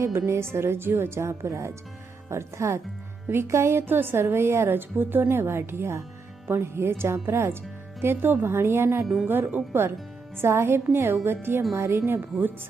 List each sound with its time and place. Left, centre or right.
0.3 s a woman's voice: right